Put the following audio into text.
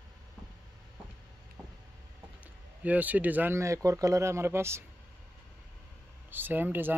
ये उसी डिज़ाइन में एक और कलर है हमारे पास, सेम डिज़ाइन।